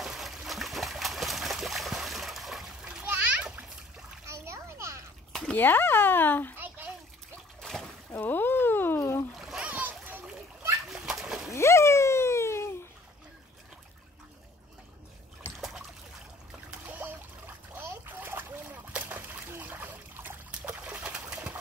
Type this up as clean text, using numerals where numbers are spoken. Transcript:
Yeah, I know that. Yeah. I can. Oh. Yay!